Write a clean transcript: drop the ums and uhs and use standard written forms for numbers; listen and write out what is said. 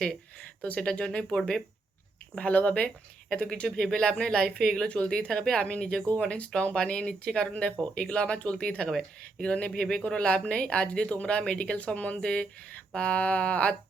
তো সেটার জন্যই পড়বে ভালোভাবে। এত কিছু ভেবে লাভ নেই, লাইফে এগুলো চলতেই থাকবে। আমি নিজেকেও অনেক স্ট্রং বানিয়ে নিচ্ছি, কারণ দেখো এগুলো আমার চলতেই থাকবে, এগুলো নিয়ে ভেবে কোনো লাভ নেই। আর যদি তোমরা মেডিকেল সম্বন্ধে বা আর